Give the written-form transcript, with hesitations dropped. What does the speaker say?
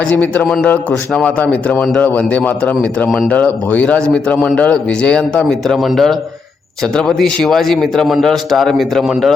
शिवाजी मित्रमंडळ, कृष्णामाता मित्रमंडळ, वंदे मातरम मित्रमंडळ, भोईराज मित्रमंडळ, विजयंता मित्रमंडळ, छत्रपती शिवाजी मित्रमंडळ, स्टार मित्रमंडळ.